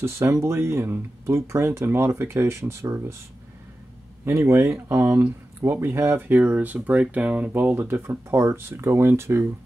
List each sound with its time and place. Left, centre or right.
0.0 s speech: right
4.2 s speech: right
7.8 s speech: right